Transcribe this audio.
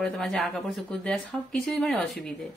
তোমার জামা কাপড় শুকুর দেওয়া সব কিছুই মানে অসুবিধে।